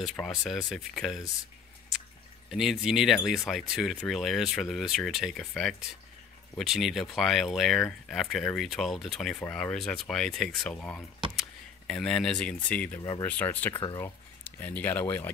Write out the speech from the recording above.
This process, because you need at least like 2 to 3 layers for the booster to take effect, which you need to apply a layer after every 12 to 24 hours. That's why it takes so long. And then as you can see, the rubber starts to curl, and you gotta wait like